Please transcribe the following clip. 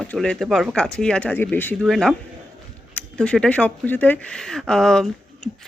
চলে যেতে পারবো, কাছেই আছে, আজকে বেশি দূরে না। তো সেটা সব কিছুতে।